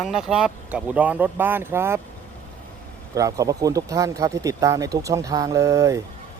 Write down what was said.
นะครับ กับอุดรรถบ้านครับ กราบขอบพระคุณทุกท่านครับที่ติดตามในทุกช่องทางเลย